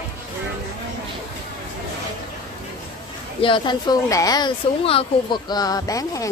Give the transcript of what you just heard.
Giờ Thanh Phương đã xuống khu vực bán hàng.